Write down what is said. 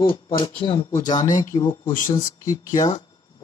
परखें, उनको जानें कि वो क्वेश्चंस की क्या।